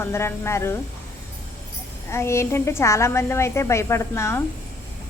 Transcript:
కొందరు అంటున్నారు. ఏంటంటే చాలామంది అయితే భయపడుతున్నాం.